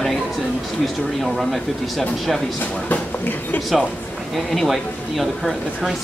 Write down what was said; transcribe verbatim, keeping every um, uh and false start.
It's an excuse to, you know, run my fifty-seven Chevy somewhere. So anyway, you know, the current the current.